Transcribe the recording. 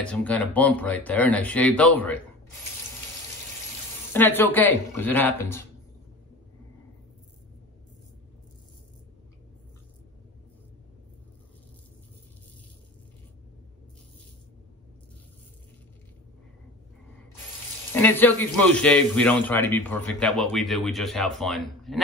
Some kind of bump right there, and I shaved over it. And that's okay, because it happens. And at Silky Smooth Shaves, we don't try to be perfect at what we do. We just have fun. And